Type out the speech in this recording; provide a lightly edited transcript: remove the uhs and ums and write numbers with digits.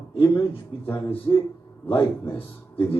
Image, bir tanesi likeness dediğimiz.